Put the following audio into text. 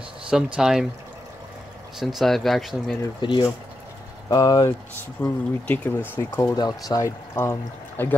Some time since I've actually made a video. It's ridiculously cold outside. I got